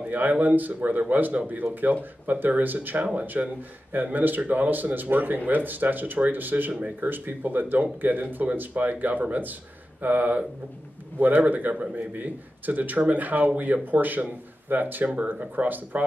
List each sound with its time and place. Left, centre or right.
0.0 s speech: right
15.0 s speech: right